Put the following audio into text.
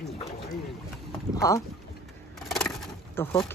Huh? The hook.